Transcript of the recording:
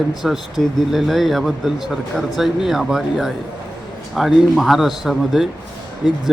Stay दिलेला आहे, याबद्दल सरकारचाही मी आभारी आहे. आणि महाराष्ट्रामध्ये एक.